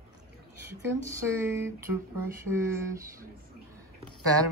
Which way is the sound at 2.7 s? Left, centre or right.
Centre.